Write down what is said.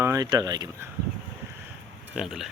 കായ്ക്കുന്നത്. കണ്ടില്ലേ?